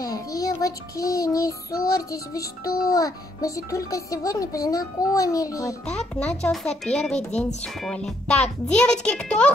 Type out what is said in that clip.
Девочки, не ссорьтесь, вы что? Мы же только сегодня познакомились. Вот так начался первый день в школе. Так, девочки, кто